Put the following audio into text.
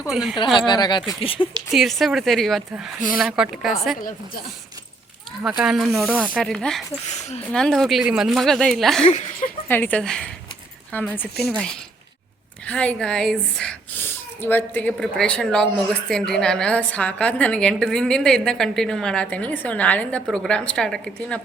ಒಂದೊಂಥರ ಆಕಾರ ಆಗತೈತಿ. ತೀರ್ಸೇ ಬಿಡ್ತೇರಿ ಇವತ್ತು ನೀನ ಕೊಟ್ಟ ಕಾಸು. ಮಕ ಅನ್ನೋ ನೋಡೋ ಆಕಾರಿಲ್ಲ ನಂದು. ಹೋಗ್ಲಿ ರೀ, ಮದುಮಗದ ಇಲ್ಲ, ನಡೀತದ. ಆಮೇಲೆ ಸಿಗ್ತೀನಿ, ಬಾಯ್. ಹಾಯ್ ಗಾಯ್ಸ್, ಇವತ್ತಿಗೆ ಪ್ರಿಪ್ರೇಷನ್ ವ್ಲಾಗ್ ಮುಗಿಸ್ತೇನೆ ರೀ ನಾನು. ಸಾಕಾದ ನನಗೆ. 8 ದಿನದಿಂದ ಇದನ್ನ ಕಂಟಿನ್ಯೂ ಮಾಡತ್ತೇನೆ. ಸೊ ನಾಳೆಯಿಂದ ಪ್ರೋಗ್ರಾಮ್ ಸ್ಟಾರ್ಟ್ ಆಕೈತಿ. ನಾ.